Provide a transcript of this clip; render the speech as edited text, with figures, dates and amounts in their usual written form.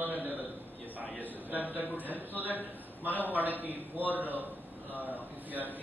Level. Yes. That would help so that మనం వాళ్ళకి more if you are.